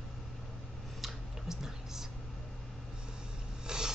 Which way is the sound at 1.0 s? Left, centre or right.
Centre.